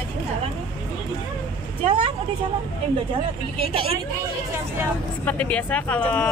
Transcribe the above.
Jalan, udah jalan. Udah jalan. Ini kayak ini siap-siap. Seperti biasa kalau